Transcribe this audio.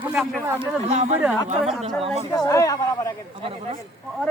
আপনারা জুম করে। আবার আবার।